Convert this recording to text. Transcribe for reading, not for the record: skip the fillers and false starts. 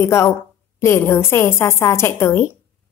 Cậu, liền hướng xe xa xa chạy tới.